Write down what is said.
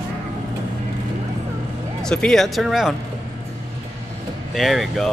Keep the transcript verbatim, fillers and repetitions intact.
Sophia, turn around. There we go.